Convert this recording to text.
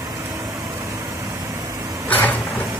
(no speech)